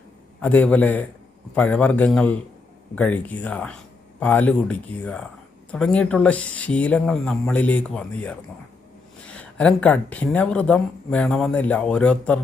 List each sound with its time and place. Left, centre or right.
0.4 s speech: centre